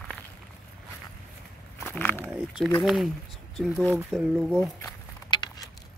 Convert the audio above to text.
이쪽에는 석질도 별로고.